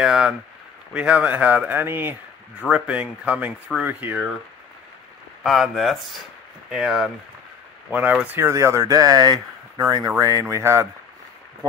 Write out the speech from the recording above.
And we haven't had any dripping coming through here on this. And when I was here the other day during the rain, we had